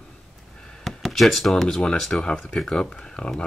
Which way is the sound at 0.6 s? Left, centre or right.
Centre.